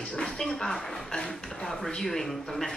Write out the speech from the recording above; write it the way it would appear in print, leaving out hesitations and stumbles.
And the thing about reviewing the mental